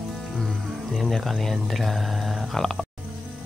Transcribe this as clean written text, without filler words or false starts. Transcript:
Ini ada kaliandra. Kalau